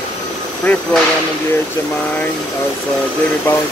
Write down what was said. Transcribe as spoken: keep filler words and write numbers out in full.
Pre-programming the H M I as uh, Jamie Ballinger.